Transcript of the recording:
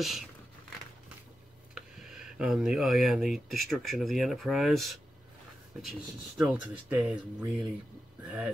And the, oh yeah, and the destruction of the Enterprise, which is still to this day is really.